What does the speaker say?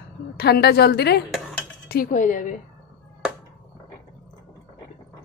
ঠান্ডা জল দিলে ঠিক হয়ে যাবে।